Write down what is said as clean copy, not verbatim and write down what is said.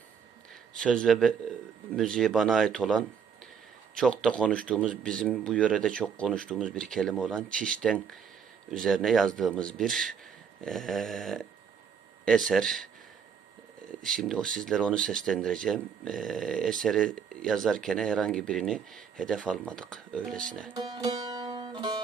Söz ve müziği bana ait olan, çok da konuştuğumuz, bizim bu yörede çok konuştuğumuz bir kelime olan çişten üzerine yazdığımız bir eser. Şimdi o sizlere onu seslendireceğim. Eseri yazarken herhangi birini hedef almadık öylesine.